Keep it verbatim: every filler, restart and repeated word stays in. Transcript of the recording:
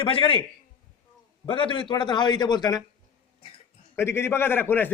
पाहिजे का नाही? बघा तुम्ही तोंडातून हवा इथे बोलताना कधी कधी बघा जरा कोणा.